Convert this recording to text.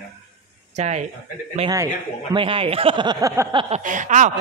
ใช่ ไม่ให้ ไม่ให้ อ้าว